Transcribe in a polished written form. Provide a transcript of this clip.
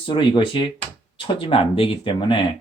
실수로 이것이 쳐지면 안 되기 때문에.